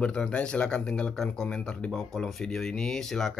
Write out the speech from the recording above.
Bertanya-tanya, silahkan tinggalkan komentar di bawah kolom video ini. Silahkan.